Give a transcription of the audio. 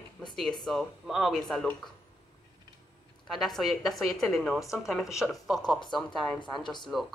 I stay so. I'm always a look. Cause that's what you're telling now. Sometimes you have to shut the fuck up sometimes and just look.